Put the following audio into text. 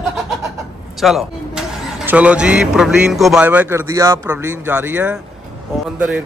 चलो चलो जी, प्रवलीन को बाय बाय कर दिया, प्रवलीन जा रही है और अंदर।